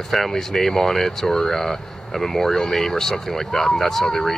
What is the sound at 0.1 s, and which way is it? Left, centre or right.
Speech, centre.